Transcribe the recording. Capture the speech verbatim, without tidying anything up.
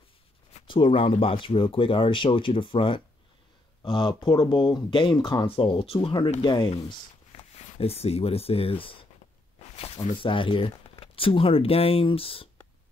Tour around the box real quick. I already showed you the front. Uh, portable game console, two hundred games. Let's see what it says on the side here. two hundred games.